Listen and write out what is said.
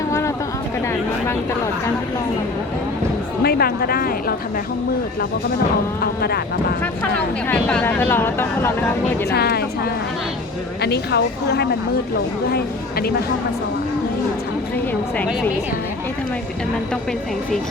ว่าเราต้องเอากระดาษมาบังตลอดการทดลองเหรอคะ ไม่บังก็ได้ เราทำในห้องมืด เราก็ไม่ต้องเอากระดาษมาบัง ถ้าเราเนี่ย ใช่เวลาทดลองเราต้องทดลองในห้องมืดอยู่แล้ว ใช่ใช่ อันนี้เขาเพื่อให้มันมืดลงเพื่อให้อันนี้มันห้องมันสว่างเพื่อให้เห็นชัด ให้เห็นแสงสี เอ๊ะทำไมมันต้องเป็นแสงสี